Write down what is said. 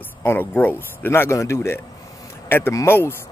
on a gross. They're not going to do that. At the most,